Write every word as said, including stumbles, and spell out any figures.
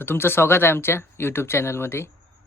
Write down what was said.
तर तुमचं स्वागत आहे आमच्या यूट्यूब चॅनलमध्ये.